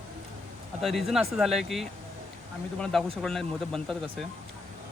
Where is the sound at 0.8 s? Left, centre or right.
Centre.